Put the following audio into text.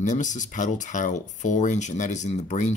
Nemeziz Paddletail 4-inch, and that is in the Bream